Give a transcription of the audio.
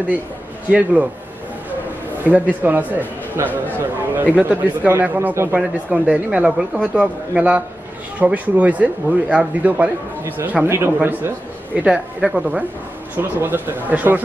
যদি চেয়ারগুলো, এগুলোর ডিসকাউন্ট আছে? না স্যার, এগুলো তো ডিসকাউন্ট এখনও কোম্পানি ডিসকাউন্ট দেয়নি। মেলা উপলক্ষে হয়তো মেলা সবে শুরু হয়েছে, আর দিতেও পারে সামনে কোম্পানি। এটা কত ভাই? 1650 টাকা। 1600।